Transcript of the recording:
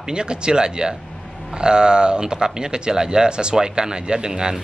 Apinya kecil aja, untuk apinya kecil aja, sesuaikan aja dengan.